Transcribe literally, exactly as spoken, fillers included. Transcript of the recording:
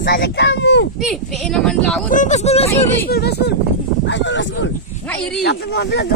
Saja kamu. Ih, P naman laut. Bul, bas, bul, bas, bul, bas, bul, bas, bul. Bas, bul, bas, bul. Nggak iri. Sampai mau bilang.